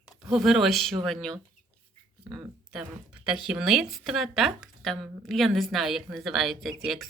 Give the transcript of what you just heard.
По вирощуванню там, птахівництва, так? Там, я не знаю, як називаються ці.